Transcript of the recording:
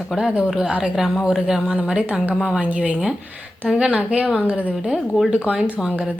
கூட அதை ஒரு அரை கிராமா 1 கிராமா அந்த மாதிரி தங்கமாக வாங்கி வைங்க. தங்க நகையாக வாங்குறதை விட கோல்டு காயின்ஸ் வாங்குறது.